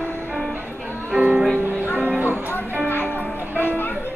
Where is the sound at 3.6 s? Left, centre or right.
Left.